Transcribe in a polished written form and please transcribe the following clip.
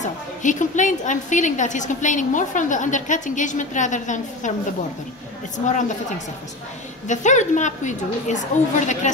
So he complained, I'm feeling that he's complaining more from the undercut engagement rather than from the border. It's more on the fitting surface. The third map we do is over the crest.